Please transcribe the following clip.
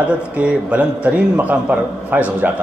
के बुलंद तरीन मकाम पर फ़ायज़ हो जाता।